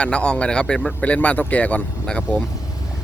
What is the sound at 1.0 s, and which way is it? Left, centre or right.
Speech, left.